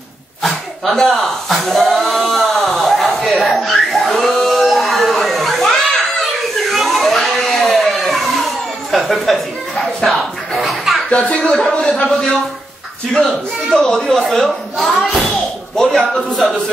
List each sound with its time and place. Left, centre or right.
0.4 s a sound: centre
11.1 s speech: left
12.0 s a man's voice: centre
15.7 s speech: centre